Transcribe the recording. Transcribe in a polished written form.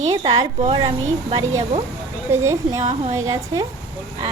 তারপর আমি বাড়ি যাব। তো যে নেওয়া হয়ে গেছে।